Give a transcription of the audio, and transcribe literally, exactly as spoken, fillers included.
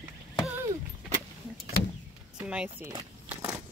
It's my seat.